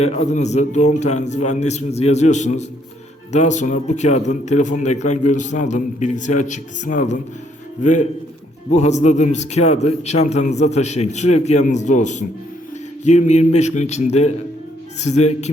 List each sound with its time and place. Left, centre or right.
0.0 s a man's voice: left